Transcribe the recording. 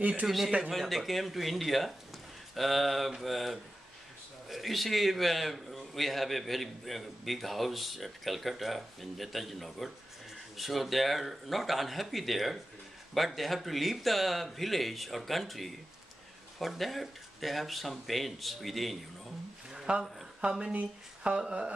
To You see, when they came to India, you see, we have a very big house at Calcutta in Netaji Nagar. So they are not unhappy there, but they have to leave the village or country. For that, they have some pains within, you know. How many, how,